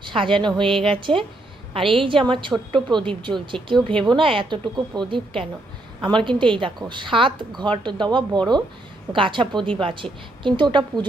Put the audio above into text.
সাজানো হয়ে গেছে। আর এই যে আমার ছোট্ট প্রদীপ জ্বলছে, কেউ ভেবো না এতটুকু প্রদীপ কেন, আমার কিন্তু এই দেখো 7 ঘট দেওয়া বড় গাছা প্রদীপ আছে, কিন্তু ওটা পুজো।